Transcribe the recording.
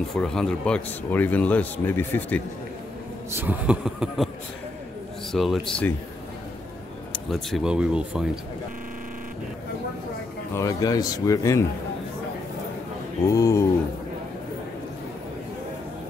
For $100 or even less, maybe 50. So let's see. Let's see what we will find. All right, guys, we're in. Ooh.